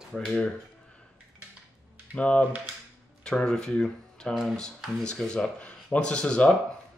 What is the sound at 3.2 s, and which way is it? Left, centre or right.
Speech, centre.